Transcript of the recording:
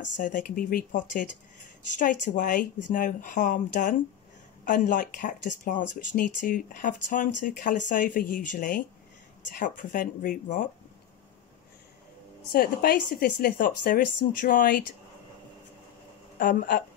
So they can be repotted straight away with no harm done, unlike cactus plants, which need to have time to callus over usually to help prevent root rot. So at the base of this lithops there is some dried up